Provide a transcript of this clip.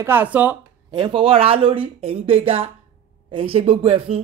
Ká sọ, ẹ̀ ń fọwọ́ ra lórí, ẹ̀ ń gbéga, ẹ̀ ń ṣe gbogbo ẹ̀ fún.